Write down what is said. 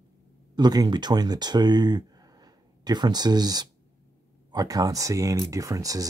Looking between the two differences, I can't see any differences.